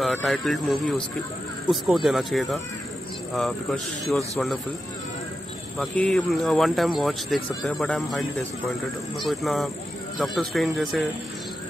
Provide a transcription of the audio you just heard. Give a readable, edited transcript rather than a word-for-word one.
Titled movie उसकी, उसको देना चाहिए था because she was wonderful. बाकी one time watch देख सकते हैं, but I am highly disappointed. मेरे को इतना डॉक्टर स्ट्रेंज जैसे।